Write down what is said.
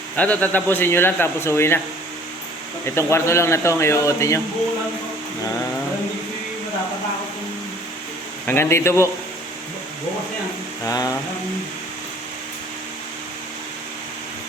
Ito, tatapusin nyo lang tapos uwi na. Itong kwarto lang na to, ang i-OT nyo. Buo lang ito. Ah. Hindi ko yung matatakot yung Hanggang dito po. Bukas na yan. Ah.